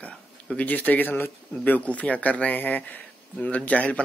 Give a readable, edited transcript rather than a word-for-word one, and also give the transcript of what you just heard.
क्योंकि जिस तरीके से हम लोग बेवकूफ़ियाँ कर रहे हैं, मतलब जाहिलपन।